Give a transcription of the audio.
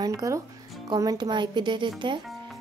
करो, कमेंट में आईपी दे देते हैं।